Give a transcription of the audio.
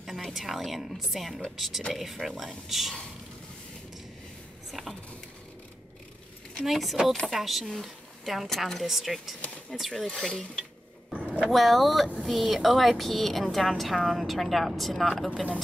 An Italian sandwich today for lunch. So, nice old-fashioned downtown district. It's really pretty. Well, the OIP in downtown turned out to not open until